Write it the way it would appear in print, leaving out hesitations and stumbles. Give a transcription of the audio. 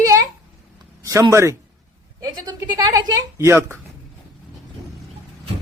आहे? 100 आहे. याच्यातून किती काढायचे? एक.